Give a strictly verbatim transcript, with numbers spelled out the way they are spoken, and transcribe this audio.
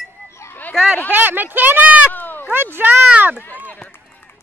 Good, Good hit, McKenna! Good job!